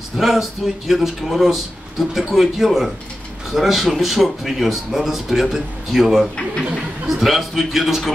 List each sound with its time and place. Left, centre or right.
0.2 s speech: centre